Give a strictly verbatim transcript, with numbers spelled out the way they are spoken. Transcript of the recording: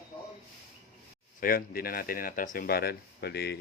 So yun, hindi na natin inatras yung barrel. Bali,